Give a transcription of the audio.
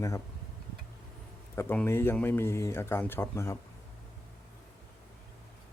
นะครับ แต่ตรงนี้ยังไม่มีอาการช็อตนะครับ